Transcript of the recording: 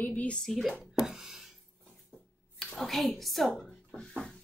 Be seated. Okay, so.